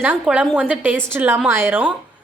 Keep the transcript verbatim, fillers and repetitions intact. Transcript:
குழம்பு வந்து டேஸ்ட் இல்லாமல் ஆயிரும்.